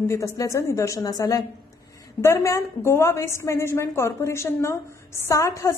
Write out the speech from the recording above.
देत असल्याचं निदर्शनास आलंय. दरम्यान गोवा वेस्ट मॅनेजमेंट कॉर्पोरेशननं 60,000.